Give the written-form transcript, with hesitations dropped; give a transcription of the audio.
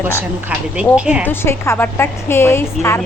না। ও কিন্তু সেই খাবারটা খেয়েই।